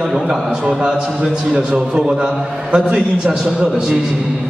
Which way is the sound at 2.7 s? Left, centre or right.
Centre.